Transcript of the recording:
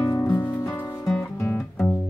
(no speech)